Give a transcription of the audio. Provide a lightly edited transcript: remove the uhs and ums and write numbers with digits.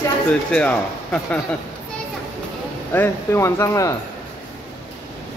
睡觉。哎，变晚上了。